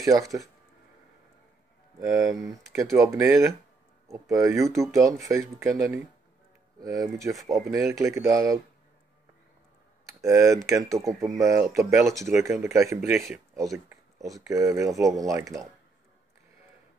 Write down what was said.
Achter. Kunt u abonneren op YouTube dan, Facebook ken dat niet. Moet je even op abonneren klikken daar ook. En kunt ook op dat belletje drukken, dan krijg je een berichtje als ik weer een vlog online knal.